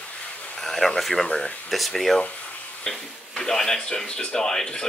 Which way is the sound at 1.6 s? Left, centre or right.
Centre.